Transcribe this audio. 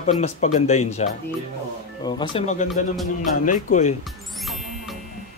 Mas pagandahin siya? Oh, kasi maganda naman yung nanay ko eh.